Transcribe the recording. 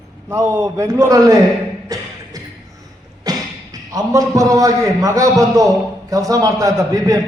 ನಾವು ಬೆಂಗಳೂರಲ್ಲಿ ಅಮ್ಮನ ಪರವಾಗಿ ಮಗ ಬಂದು ಕೆಲಸ ಮಾಡ್ತಾ ಇದ್ದ BBMP.